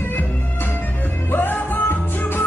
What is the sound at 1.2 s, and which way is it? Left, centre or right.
Music, left.